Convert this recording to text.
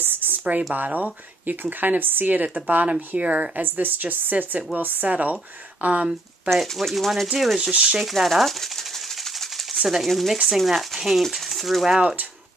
Spray bottle. You can kind of see it at the bottom here. As this just sits, it will settle. But what you want to do is just shake that up so that you're mixing that paint throughout.